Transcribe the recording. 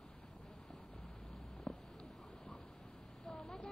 So my dad.